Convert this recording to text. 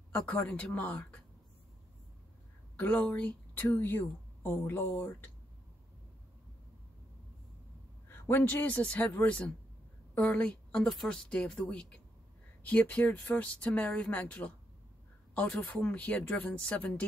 according to Mark. Glory to you, O Lord. When Jesus had risen early on the first day of the week, he appeared first to Mary of Magdala, out of whom he had driven 7